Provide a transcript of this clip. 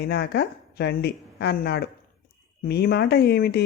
అయినాక రండి అన్నాడు. మీ మాట ఏమిటి?